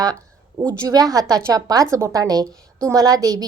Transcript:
उजव्या हाताच्या 5 बोटाने तुम्हाला देवी.